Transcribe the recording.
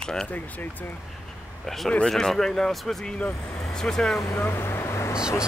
Steak and Shake 10. That's original. Swizzy right now, Swizzy, you know, Swiss ham, you know. Swiss.